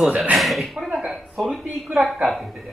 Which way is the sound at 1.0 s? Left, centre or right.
Right.